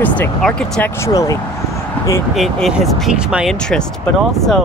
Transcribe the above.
Interesting. Architecturally, it has piqued my interest, but also